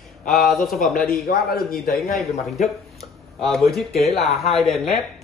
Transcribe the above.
Dòng sản phẩm này thì các bác đã được nhìn thấy ngay về mặt hình thức, với thiết kế là hai đèn led.